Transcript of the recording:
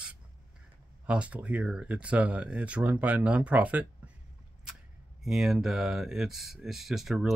Hostel here. It's run by a nonprofit, and it's just a really